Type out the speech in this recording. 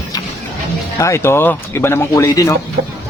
Ah, ito. Iba namang kulay din, oh.